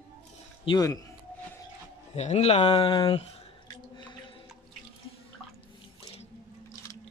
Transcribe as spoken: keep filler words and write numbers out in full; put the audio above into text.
Yun. Yan lang.